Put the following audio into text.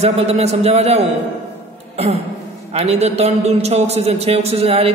Example તમને સમજાવવા જાઉં, આની અંદર 3 દૂન 6 ઓક્સિજન, 6 ઓક્સિજન આ.